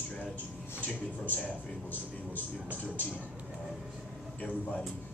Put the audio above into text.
Strategy, particularly the first half, it was to a T. Everybody.